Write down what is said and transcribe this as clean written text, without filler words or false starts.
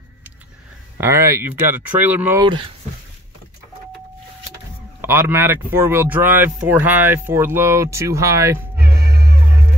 All right, you've got a trailer mode, automatic four-wheel drive, 4 high, 4 low, 2 high.